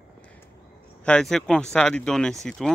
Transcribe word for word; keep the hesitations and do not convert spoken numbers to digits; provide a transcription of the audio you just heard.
Sa se konsa li donnen sitwon.